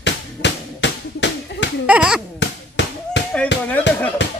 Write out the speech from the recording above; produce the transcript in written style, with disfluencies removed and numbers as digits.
Ey, ponete.